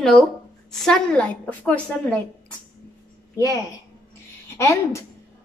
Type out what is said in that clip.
Sunlight. Of course, sunlight. Yeah. And